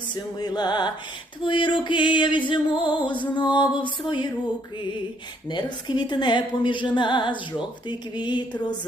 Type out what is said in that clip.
Мила, твої руки я візьму знову в свої руки, не розквітне поміж нас жовтий квіт.